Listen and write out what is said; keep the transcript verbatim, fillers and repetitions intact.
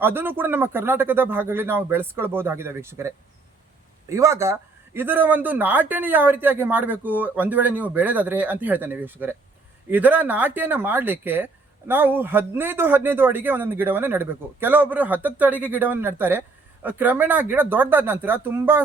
ಅದನ್ನು ಕೂಡ ನಮ್ಮ ಕರ್ನಾಟಕದ ಭಾಗಗಳಲ್ಲಿ ನಾವು ಬೆಳೆಸ್ಕೊಳ್ಬಹುದಾಗಿದೆ ವೀಕ್ಷಕರೇ. ಇವಾಗ ಇದರ ಒಂದು ನಾಟಿಯನ್ನು ಯಾವ ರೀತಿಯಾಗಿ ಮಾಡಬೇಕು ಒಂದು ವೇಳೆ ನೀವು ಬೆಳೆದಾದ್ರೆ ಅಂತ ಹೇಳ್ತೇನೆ ವೀಕ್ಷಕರೇ. ಇದರ ನಾಟಿಯನ್ನು ಮಾಡಲಿಕ್ಕೆ ನಾವು ಹದಿನೈದು ಹದಿನೈದು ಅಡಿಗೆ ಒಂದೊಂದು ಗಿಡವನ್ನು ನೆಡಬೇಕು. ಕೆಲವೊಬ್ಬರು ಹತ್ತತ್ತು ಅಡಿಗೆ ಗಿಡವನ್ನು ನೆಡ್ತಾರೆ. ಕ್ರಮೇಣ ಗಿಡ ದೊಡ್ಡದಾದ ನಂತರ ತುಂಬ.